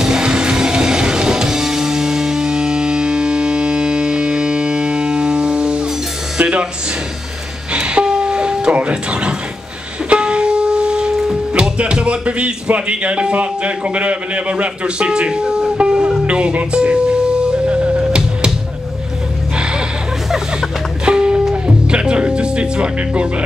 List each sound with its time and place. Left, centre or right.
0.0 s music: centre
7.7 s music: right
8.7 s speech: right
10.0 s music: right
11.8 s speech: right
16.7 s music: right
21.0 s music: right